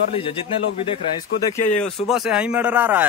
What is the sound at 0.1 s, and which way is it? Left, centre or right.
Speech, left.